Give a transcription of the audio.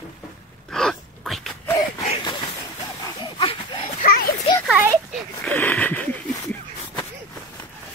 Quick. Hide, hide.